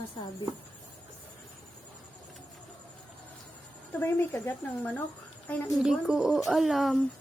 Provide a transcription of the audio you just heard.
Sabi. Ito ba yung may kagat ng manok? Ay, ng ibon? Hindi ko alam.